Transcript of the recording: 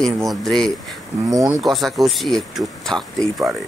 মধ্যে মন কষাকষি একটু থাকতেই পারে।